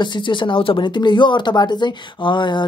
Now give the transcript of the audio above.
Situation आउँछ भने तिमीले यो अर्थबाट चाहिँ।